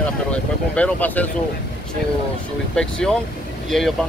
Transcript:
Pero después bomberos va a hacer su inspección y ellos van.